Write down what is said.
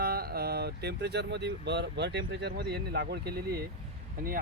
टेम्परेचरमध्ये भर टेम्परेचरमध्ये यांनी लागवड केलेली आहे आणि.